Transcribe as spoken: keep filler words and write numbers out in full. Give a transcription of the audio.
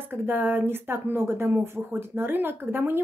Когда не так много домов выходит на рынок, когда мы не